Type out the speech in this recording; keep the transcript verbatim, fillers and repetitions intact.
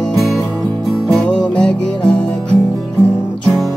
Oh, Maggie, I couldn't.